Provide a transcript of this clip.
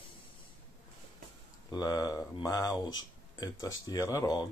La mouse e tastiera ROG.